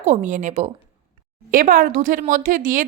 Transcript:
কমিয়ে নেব। এবার দুধের মধ্যে দিয়ে